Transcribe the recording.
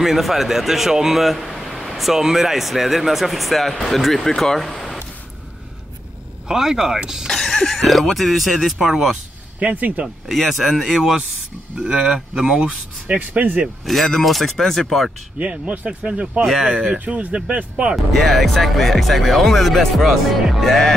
Mine ferdigheter som reiseleder, men jeg skal fikse det her. The drippy car. Hi guys! What did you say this part was? Kensington. Yes, and it was the most expensive. Yeah, the most expensive part. Yeah, most expensive part. You choose the best part. Yeah, exactly. Only the best for us. Yeah.